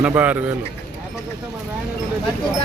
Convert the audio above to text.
86,000.